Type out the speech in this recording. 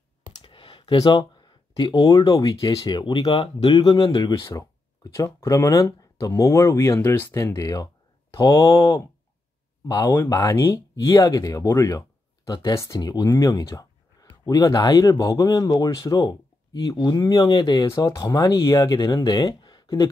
그래서 the older we get이에요. 우리가 늙으면 늙을수록. 그렇죠? 그러면은 the more we understand예요. 더 많이 이해하게 돼요. 뭐를요? The destiny, 운명이죠. 우리가 나이를 먹으면 먹을수록 이 운명에 대해서 더 많이 이해하게 되는데 근데.